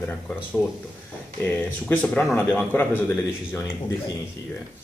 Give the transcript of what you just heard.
Ancora sotto. E su questo però non abbiamo ancora preso delle decisioni definitive.